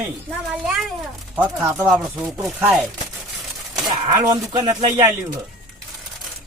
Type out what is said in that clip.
ના, મારે લેવાની. હવે ખાતો આપણો છોકરો ખાય. એટલે હાલ ઓન દુકાન નથી લઈ આલ્યું હે.